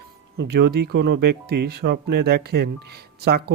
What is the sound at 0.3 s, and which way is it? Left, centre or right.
Speech, right.